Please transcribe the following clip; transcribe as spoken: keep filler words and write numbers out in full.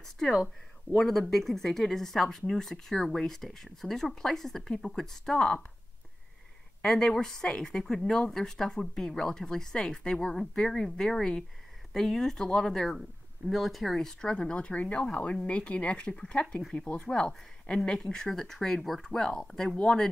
Still, one of the big things they did is establish new secure way stations. So these were places that people could stop and they were safe. They could know that their stuff would be relatively safe. They were very, very, they used a lot of their military strength, their military know-how in making, actually protecting people as well, and making sure that trade worked well. They wanted